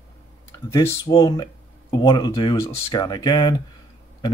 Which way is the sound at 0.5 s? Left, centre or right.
Centre.